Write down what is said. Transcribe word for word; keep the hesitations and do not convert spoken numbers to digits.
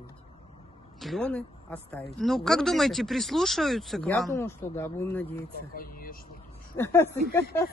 Клены оставить. Ну, как думаете, прислушаются к вам? Я думаю, что да, будем надеяться. Конечно.